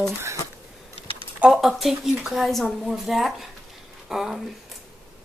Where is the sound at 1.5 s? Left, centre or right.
Centre.